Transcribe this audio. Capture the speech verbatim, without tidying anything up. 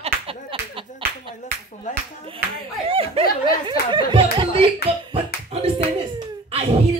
Is that, is that somebody left from last time? Right. Last time. But believe, but, but understand this. I heated.